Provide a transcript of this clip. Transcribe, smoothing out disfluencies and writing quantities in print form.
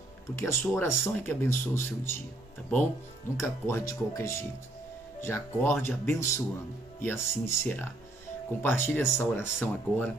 Porque a sua oração é que abençoa o seu dia, tá bom? Nunca acorde de qualquer jeito. Já acorde abençoando e assim será. Compartilhe essa oração agora.